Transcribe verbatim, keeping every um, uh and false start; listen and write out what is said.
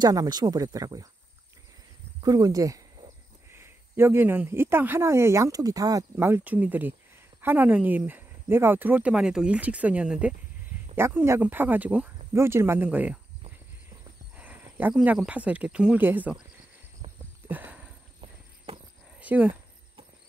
자남을 심어버렸더라고요. 그리고 이제 여기는 이 땅 하나에 양쪽이 다 마을 주민들이, 하나는 이 내가 들어올 때만 해도 일직선이었는데 야금야금 파가지고 묘지를 만든 거예요. 야금야금 파서 이렇게 둥글게 해서 지금.